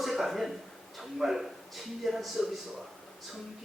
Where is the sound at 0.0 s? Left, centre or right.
Centre.